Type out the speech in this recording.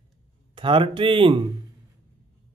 13.